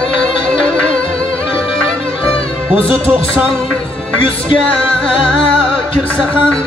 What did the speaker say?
O'zi 90 100ga kirsa ham.